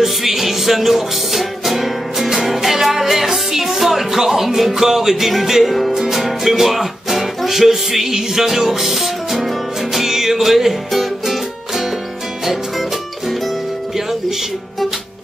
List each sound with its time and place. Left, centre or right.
0.0 s music: centre